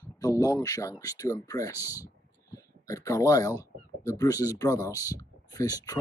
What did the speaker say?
The Longshanks to impress. At Carlisle, the Bruce's brothers faced